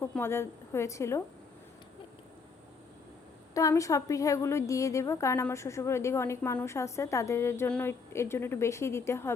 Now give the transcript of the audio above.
খুব মজা হয়েছিল। তো আমি সব পিঠাগুলো দিয়ে দেবো, কারণ আমার শ্বশুরবাড়ির দিকে অনেক মানুষ আছে, তাদের জন্য এর জন্য একটু বেশি দিতে হবে।